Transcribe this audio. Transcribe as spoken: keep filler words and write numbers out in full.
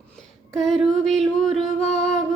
கருவில் உருவாகும்.